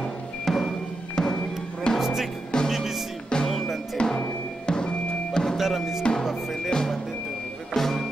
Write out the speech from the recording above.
Pronostic BBC monde entier. Bakitara musique, ba Fender, ba Tete.